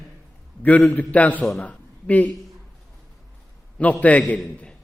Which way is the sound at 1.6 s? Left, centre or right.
Centre.